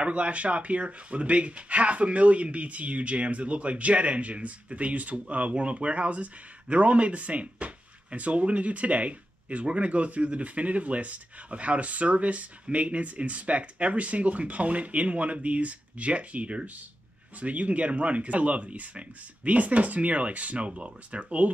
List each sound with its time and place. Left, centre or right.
0.0 s speech: right